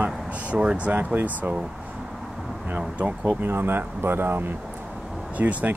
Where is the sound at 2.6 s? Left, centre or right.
Right.